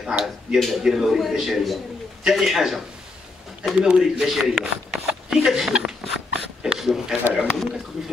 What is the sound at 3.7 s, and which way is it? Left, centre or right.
Speech, centre.